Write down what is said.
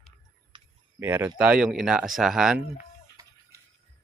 Meron tayong inaasahan.